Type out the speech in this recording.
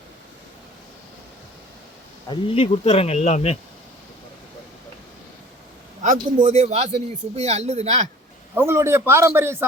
அள்ளி கொடுத்துட்றாங்க எல்லாமே. பார்க்கும்போதே வாசனையும் சுவையும் அள்ளுதுண்ணா. அவங்களுடைய பாரம்பரிய.